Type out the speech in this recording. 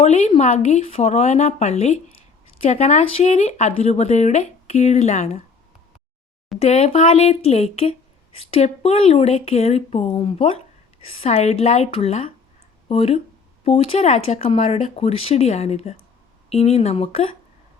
Holy Maggi ഫൊറോന പള്ളി ചങ്ങനാശ്ശേരി അതിരൂപതയുടെ കീഴിലാണ്. ദേവാലയത്തിലേക്ക് സ്റ്റെപ്പുകളിലൂടെ കയറി പോകുമ്പോൾ സൈഡിലായിട്ടുള്ള ഒരു പൂച്ച രാജാക്കന്മാരുടെ കുരിശടിയാണിത്. ഇനി നമുക്ക്